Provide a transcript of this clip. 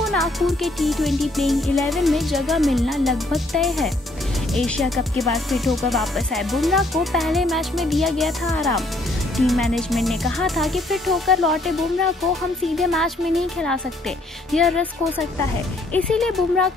नागपुर के T20 playing 11 में जगह मिलना लगभग तय है। एशिया कप के बाद फिट होकर वापस आए बुमराह को पहले मैच में दिया गया था आराम। टीम मैनेजमेंट ने कहा था कि फिट होकर लौटे बुमराह को हम सीधे मैच में नहीं खिला सकते, यह रिस्क हो सकता है, इसीलिए बुमराह।